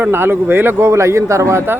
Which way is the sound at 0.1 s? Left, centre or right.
Right.